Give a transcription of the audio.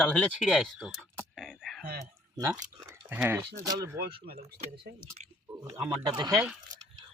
জাল হলে ছিঁড়ে আসতো। হ্যাঁ। না। হ্যাঁ। জালের বয়স মেলা, বুঝতে পেরেছেন? আমারটা দেখাই।